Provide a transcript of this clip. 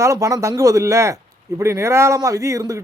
பணம் தங்குவதில்லை. இப்படி ஏராளமாக விதி இருந்துக்கிட்டு.